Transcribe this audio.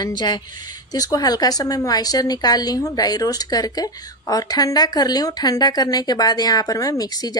बन जाए। तो इसको हल्का सा मैं मॉइस्चर निकाल ली हूँ ड्राई रोस्ट करके और ठंडा कर ली हूँ। ठंडा करने के बाद यहाँ पर मैं मिक्सी।